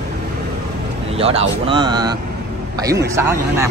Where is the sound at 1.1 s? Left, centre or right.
Centre.